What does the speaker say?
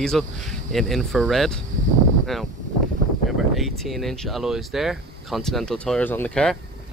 Diesel in infrared. Now, remember, 18-inch alloys there, Continental tires on the car.